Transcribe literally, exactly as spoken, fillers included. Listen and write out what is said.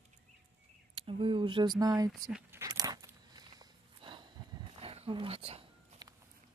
Вы уже знаете. Вот.